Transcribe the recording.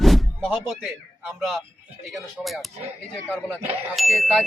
মহব্বতে আমরা এখানে সবাই আসছি। এই যে কারবালাতে আজকে।